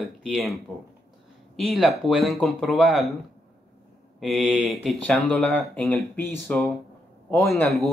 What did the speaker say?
De tiempo. Y la pueden comprobar echándola en el piso o en algún.